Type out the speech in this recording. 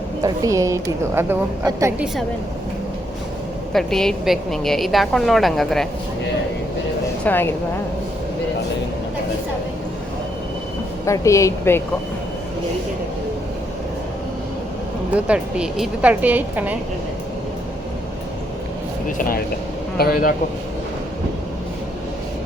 38 ಇದು ಅದು. 37. 38 ಬೇಕು ನಿಂಗೆ. ಇದು ಹಾಕೊಂಡು ನೋಡಂಗಾದ್ರೆ ಚೆನ್ನಾಗಿಲ್ವಾ? 38 ಬೇಕು. ಇದು 30, ಇದು 38 ಕಣೆ. ಇದು ಚೆನ್ನಾಗೈತೆ, ತಗೋ, ಇದು ಹಾಕು.